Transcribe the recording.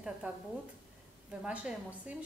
את התרבות, ומה שהם עושים.